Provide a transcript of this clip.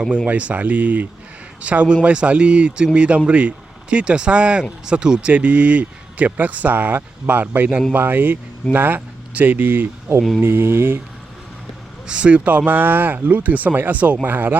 เมืองไวสาลี ชาวเมืองไวสาลีจึงมีดำริที่จะสร้างสถูปเจดีย์เก็บรักษาบาทใบนั้นไว้ณ เจดีย์องค์นี้ สืบต่อมารู้ถึงสมัยอโศกมหารา